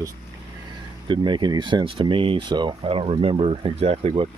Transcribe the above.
Just didn't make any sense to me, so I don't remember exactly what